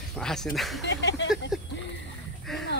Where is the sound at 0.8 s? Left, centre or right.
Left.